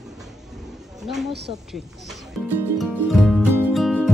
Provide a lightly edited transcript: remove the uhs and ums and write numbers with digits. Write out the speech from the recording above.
No more soft drinks.